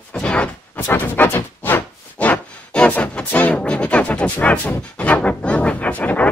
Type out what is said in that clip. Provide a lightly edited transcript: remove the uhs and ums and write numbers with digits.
As we like, that's what is budget. Yeah. Yes, let's see, we got the smarts and now we're blue.